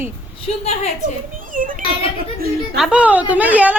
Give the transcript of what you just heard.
সুন্দর হয়েছে। আবু, তুমি ইয়েলো।